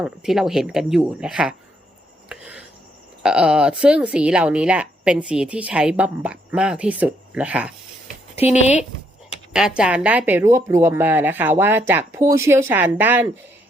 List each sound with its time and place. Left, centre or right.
0.0 s a woman's voice: centre
2.3 s a sound: centre
3.2 s a woman's voice: centre
8.4 s speech: left
9.5 s speech: centre